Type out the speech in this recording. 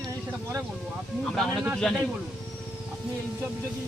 সেটা পরে বলবো। আপনি জানেন না আমরা অনেক কিছু জানি। সেটাই বলুন। আপনি এই সব বিষয়ে কি?